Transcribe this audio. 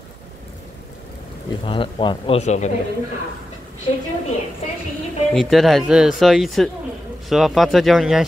一发晚22分钟。 19:31。你这台是射一次，说发车将。